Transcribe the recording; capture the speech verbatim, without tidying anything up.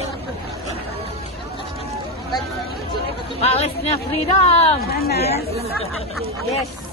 Palestina freedom. Yes. Yes.